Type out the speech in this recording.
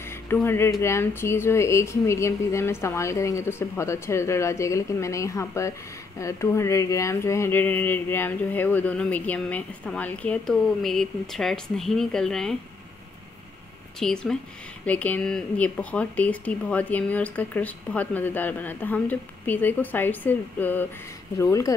200 ग्राम चीज़ जो है एक ही मीडियम पिज़्ज़े में इस्तेमाल करेंगे तो उससे बहुत अच्छा रिजल्ट आ जाएगा। लेकिन मैंने यहाँ पर 200 ग्राम जो है 100 ग्राम जो है वो दोनों मीडियम में इस्तेमाल किया, तो मेरी इतनी थ्रेड्स नहीं निकल रहे हैं चीज़ में। लेकिन ये बहुत टेस्टी, बहुत यमी और उसका क्रस्ट बहुत मज़ेदार बना था। हम जब पिज़्ज़े को साइड से रोल कर।